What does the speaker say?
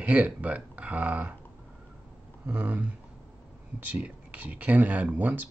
Hit, but let's see, you can add once.